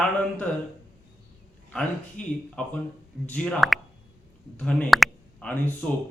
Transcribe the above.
त्यानंतर आणखी आपण जिरा, धने आणि सोप.